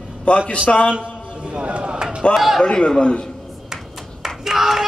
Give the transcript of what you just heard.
پاکستان۔ بڑی مہربانی جی۔